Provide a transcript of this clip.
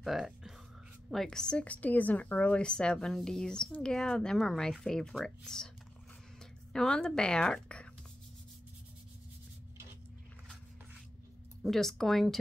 But like 60s and early 70s, yeah, them are my favorites. Now on the back, I'm just going to